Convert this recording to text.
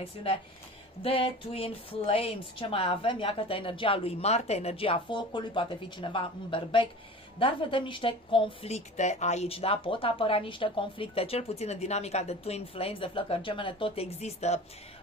Conexiune de Twin Flames. Ce mai avem? Iată energia lui Marte, energia focului, poate fi cineva în berbec, dar vedem niște conflicte aici, da? Pot apărea niște conflicte, cel puțin în dinamica de Twin Flames, de flăcări gemene, tot există.